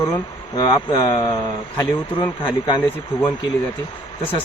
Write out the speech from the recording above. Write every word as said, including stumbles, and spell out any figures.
करून अ, आप अ, खाली उतरून खाली कांद्याची फुगवण केली जाते. तसंच.